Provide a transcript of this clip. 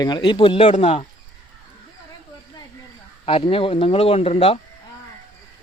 ഈ പുല്ല് എവിടുന്നാ അരിഞ്ഞ് നിങ്ങൾ കൊണ്ടുണ്ടോ?